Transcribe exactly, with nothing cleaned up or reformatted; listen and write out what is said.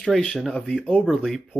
Of the Oberle.